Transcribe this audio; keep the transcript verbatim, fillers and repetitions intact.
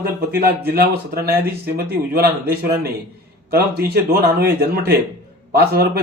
पतीला जिल्हा व सत्र न्यायाधीश श्रीमती उज्ज्वला नंदेश्वर यांनी कलम तीनशे दोन अन्वये जन्मठेप, पाच हजार रुपये.